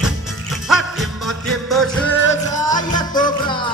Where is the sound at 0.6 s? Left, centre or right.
Centre.